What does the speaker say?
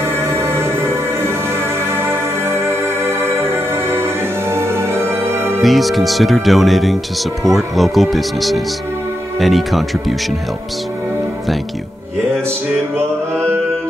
Please consider donating to support local businesses. Any contribution helps. Thank you. Yes, it was.